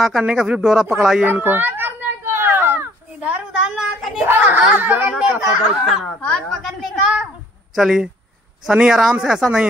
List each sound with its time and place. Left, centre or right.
0.2 s speech: centre
1.2 s children playing: right
3.2 s a woman's voice: centre
4.2 s a child's voice: right
5.3 s speech: centre
6.2 s a woman's voice: centre
6.8 s speech: centre